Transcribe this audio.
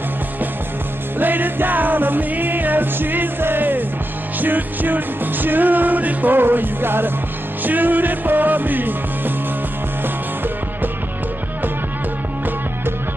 Laid it down on me and she said, shoot, shoot, shoot it, boy, you gotta shoot it for me.